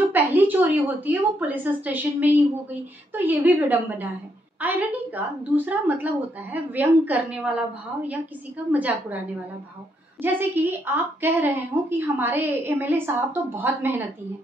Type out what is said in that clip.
जो पहली चोरी होती है वो पुलिस स्टेशन में ही हो गई, तो ये भी विडंबना है। आयरनी का दूसरा मतलब होता है व्यंग करने वाला भाव या किसी का मजाक उड़ाने वाला भाव। जैसे कि आप कह रहे हो कि हमारे एमएलए साहब तो बहुत मेहनती हैं।